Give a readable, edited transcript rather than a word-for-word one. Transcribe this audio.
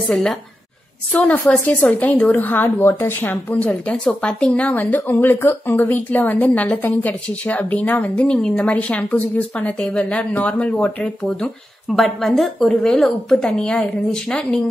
இல்லை. ஸோ நான் ஃபர்ஸ்டே சொல்லிட்டேன், இது ஒரு ஹார்ட் வாட்டர் ஷாம்பூன்னு சொல்லிட்டேன். ஸோ பார்த்தீங்கன்னா வந்து உங்களுக்கு உங்கள் வீட்டில் வந்து நல்ல தண்ணி கிடச்சிச்சு அப்படின்னா வந்து நீங்கள் இந்த மாதிரி ஷாம்பூஸ் யூஸ் பண்ண தேவையில்லை, நார்மல் வாட்டரே போதும். பட் வந்து ஒருவேளை உப்பு தண்ணியாக இருந்துச்சுன்னா நீங்கள்